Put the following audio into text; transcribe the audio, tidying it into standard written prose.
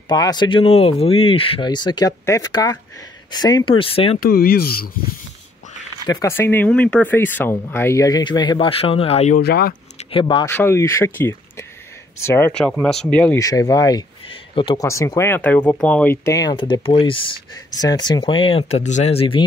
Passa de novo, lixa. Isso aqui até ficar 100% liso. Até ficar sem nenhuma imperfeição. Aí a gente vem rebaixando, aí eu já rebaixo a lixa aqui. Certo? Já começa a subir a lixa. Aí vai. Eu tô com a 50, aí eu vou pôr uma 80, depois 150, 220.